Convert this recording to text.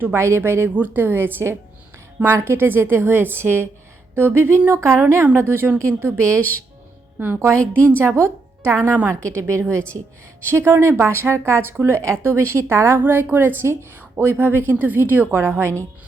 বাইরে বাইরে ঘুরতে হয়েছে, মার্কেটে যেতে হয়েছে। তো বিভিন্ন কারণে আমরা দুজন কিন্তু বেশ কয়েকদিন যাবৎ টানা মার্কেটে বের হয়েছি। সে কারণে বাসার কাজগুলো এত বেশি তাড়াহুড়াই করেছি, ওইভাবে কিন্তু ভিডিও করা হয়নি।